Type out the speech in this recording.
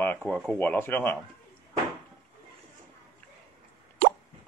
Coca-Cola skulle jag säga.